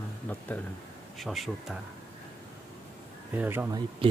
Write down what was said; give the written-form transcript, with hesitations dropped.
los tawm so su tas. Peb los zaum no ib pliag.